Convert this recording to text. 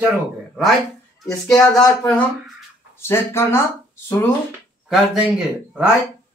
हो गया, राइट। इसके आधार पर हम सेट करना शुरू कर देंगे, राइट।